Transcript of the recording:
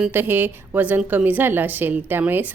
हे वजन कमी झालं असेल, त्यामुळे.